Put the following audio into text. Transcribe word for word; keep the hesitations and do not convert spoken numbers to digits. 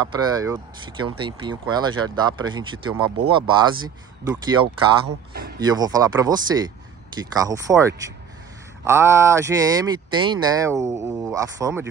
Pra, eu fiquei um tempinho com ela, já dá pra gente ter uma boa base do que é o carro. E eu vou falar pra você, que carro forte. A G M tem, né, o, o, a fama de